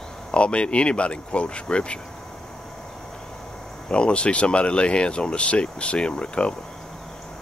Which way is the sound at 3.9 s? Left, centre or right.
Left.